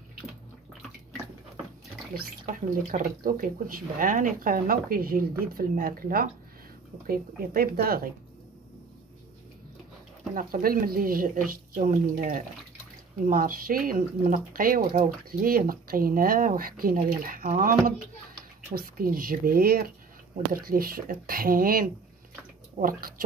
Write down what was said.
باش الصباح ملي كنردو كيكون شبعان اقامه وكيجي لذيذ في الماكلة وكيطيب داغي. أنا قبل ملي جبتو من ال marché منقي وعاودت ليه، نقيناه وحكينا ليه الحامض وسكينجبير ودرت ليه الطحين ورقدته.